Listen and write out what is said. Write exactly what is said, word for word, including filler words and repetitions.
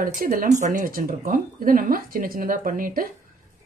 அடிச்சு இதெல்லாம் பண்ணி வச்சுட்டுருக்கோம். இதை நம்ம சின்ன சின்னதாக பண்ணிட்டு.